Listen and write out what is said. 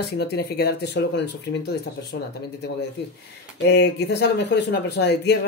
Y no tienes que quedarte solo con el sufrimiento de esta persona, también te tengo que decir. Quizás a lo mejor es una persona de tierra.